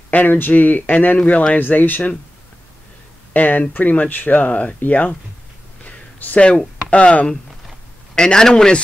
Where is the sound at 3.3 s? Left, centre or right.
Left.